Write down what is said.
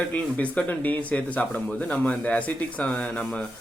பிஸ்கட்டும் டீயும் சேர்த்து சாப்பிடும்போது நம்ம இந்த அசிட்டிக் நம்ம